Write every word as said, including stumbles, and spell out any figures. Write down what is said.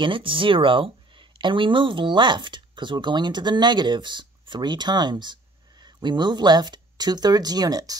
Begin at zero, and we move left, because we're going into the negatives three times. We move left two-thirds units.